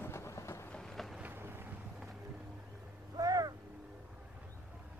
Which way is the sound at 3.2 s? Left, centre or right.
Right.